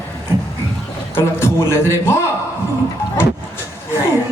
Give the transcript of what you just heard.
กำลังทูลเลยเสด็จพ่อ